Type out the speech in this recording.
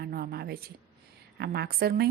માનવામાં આવે છે. આ માગસર મહિનો.